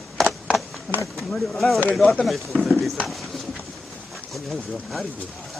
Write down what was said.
அண்ணா, ஒரு ரெண்டு வார்த்தை.